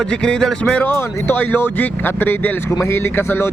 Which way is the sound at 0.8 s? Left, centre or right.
Left.